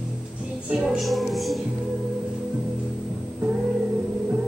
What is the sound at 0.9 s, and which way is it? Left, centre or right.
Music, centre.